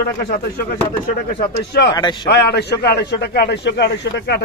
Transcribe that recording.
টাকা, 2700 টাকা, 2700 টাকা, 2700, 2800। 2800 টাকা, 2800 টাকা, 2800 টাকা, 2800 টাকা।